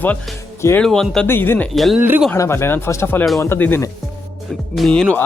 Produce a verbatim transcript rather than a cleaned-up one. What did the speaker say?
All ಕೇಳುವಂಥದ್ದು ಇದನ್ನೇ, ಎಲ್ರಿಗೂ ಹಣ ಬರಲಿ. ನಾನು first of all ಹೇಳುವಂಥದ್ದು ಇದನ್ನೇ. ನೀನು.